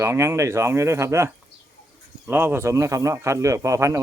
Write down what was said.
สองยังได้สองอยู่เด้อครับเด้อ รอผสมนะครับเนาะคัดเลือกพ่อพันธุ์